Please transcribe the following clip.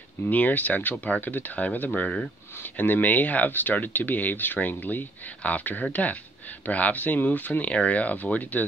near Central Park at the time of the murder, and they may have started to behave strangely after her death. Perhaps they moved from the area, avoided the